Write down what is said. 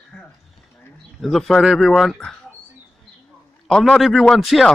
There's a photo, everyone. Oh, not everyone's here.